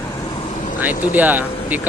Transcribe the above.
Nah, itu dia di.